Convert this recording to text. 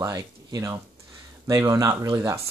Like, you know, maybe I'm not really that